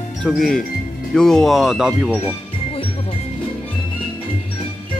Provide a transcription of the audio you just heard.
저기 여기 와, 나비 봐봐. 오, 예쁘다.